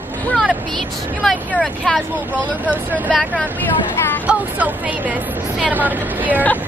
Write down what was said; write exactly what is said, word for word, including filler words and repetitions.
We're on a beach. You might hear a casual roller coaster in the background. We are at oh so famous Santa Monica Pier.